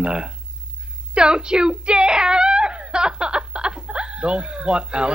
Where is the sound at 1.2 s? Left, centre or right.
Right.